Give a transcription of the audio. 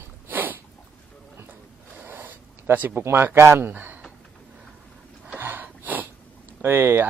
Kita sibuk makan. Wih,